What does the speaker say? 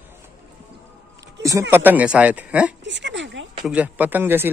इसमें पतंग है शायद, है? किसका धागा है? रुक जा, पतंग जैसी।